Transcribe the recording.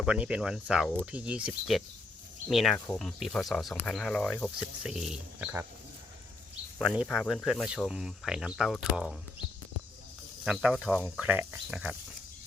วันนี้เป็นวันเสาร์ที่ 27 มีนาคม ปีพศ 2564 นะครับ วันนี้พาเพื่อนๆมาชมไผ่น้ำเต้าทอง น้ำเต้าทองแคระนะครับ